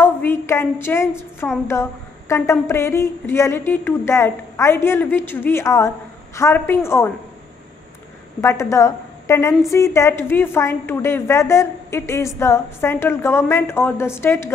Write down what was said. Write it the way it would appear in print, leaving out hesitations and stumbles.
We can change from the contemporary reality to that ideal which we are harping on. But the tendency that we find today, whether it is the central government or the state